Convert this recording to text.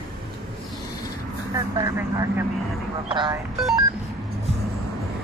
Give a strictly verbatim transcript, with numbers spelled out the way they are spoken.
Serving our community with pride.